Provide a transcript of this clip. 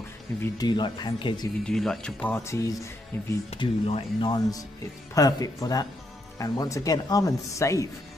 If you do like pancakes, if you do like chapatis, if you do like naans, it's perfect for that. And once again, oven safe.